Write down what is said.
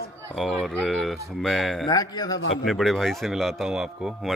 और मैं अपने बड़े भाई से मिलाता हूँ आपको। हमारे।